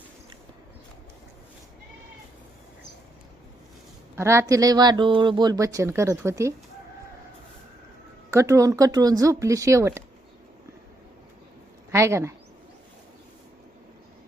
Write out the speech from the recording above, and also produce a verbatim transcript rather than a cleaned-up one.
राती लय वाडूळ बोल बच्चन करत होती, कटळून कटळून झोपली शेवट. हाय का नाही?